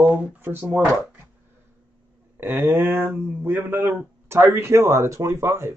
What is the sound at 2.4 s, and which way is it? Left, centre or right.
Speech, right.